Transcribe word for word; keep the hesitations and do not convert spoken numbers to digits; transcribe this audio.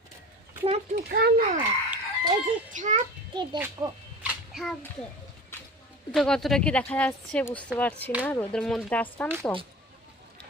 না দোকান, এই যে ছাপকে দেখো, ছাপকে। তো কতটা কি দেখা যাচ্ছে বুঝতে পারছি না, রোদের মধ্যে আসলাম তো।